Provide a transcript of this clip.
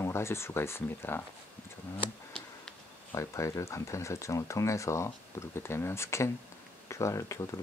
하실 수가 있습니다. 저는 와이파이를 간편 설정을 통해서 누르게 되면 스캔 QR 코드를.